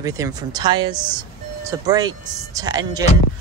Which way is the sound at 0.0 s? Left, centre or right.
Centre.